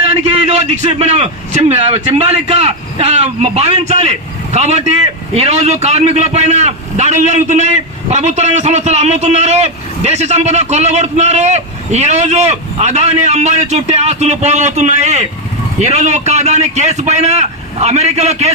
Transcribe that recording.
దానికి ఇది మనం సింబాలిక్ గా భావించాలి. కాబట్టి ఈ రోజు కార్మికుల పైన దాడులు జరుగుతున్నాయి, ప్రభుత్వ రంగ సంస్థలు అమ్ముతున్నారు, దేశ సంపద కొల్లగొడుతున్నారు. ఈ రోజు అదాని అంబానీ చుట్టే ఆస్తులు పోగవుతున్నాయి. ఈ రోజు ఒక్క అదాని కేసు పైన అమెరికాలో కేసు.